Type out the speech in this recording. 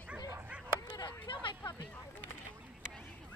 You're gonna kill my puppy.